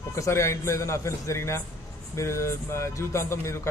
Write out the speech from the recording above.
ఒక్కసారి ఆ ఇంట్లో ఏదైనా అఫెన్స్ జరిగినా మీరు జీవితాంతం మీరు.